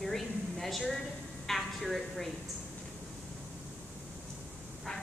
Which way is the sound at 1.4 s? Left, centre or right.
Centre.